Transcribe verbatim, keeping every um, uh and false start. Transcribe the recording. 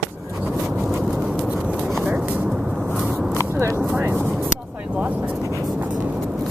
Are you sure? Oh, there's the signs. I saw signs last time.